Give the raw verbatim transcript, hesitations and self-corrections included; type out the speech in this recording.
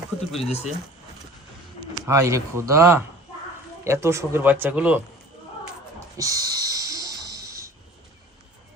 ক্ষতি করে দিছে। হাই রে খোদা, এত শখের বাচ্চাগুলো, ইস।